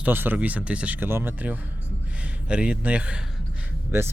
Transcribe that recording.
148 тисяч кілометрів рідних, без.